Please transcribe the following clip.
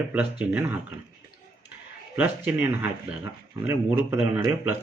Plus ಚಿಹ್ನೆಯನ್ನು ಹಾಕೋಣ. Plus ಚಿಹ್ನೆಯನ್ನು ಹಾಕಿದಾಗ, ಅಂದರೆ ಮೂರು ಪದಗಳ ನಡುವೆ ಪ್ಲಸ್.